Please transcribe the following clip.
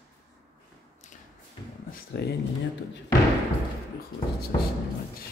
Настроения нету, приходится снимать.